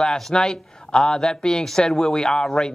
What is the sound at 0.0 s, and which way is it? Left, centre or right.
Speech, centre.